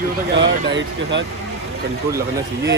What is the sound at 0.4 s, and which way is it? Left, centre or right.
Speech, right.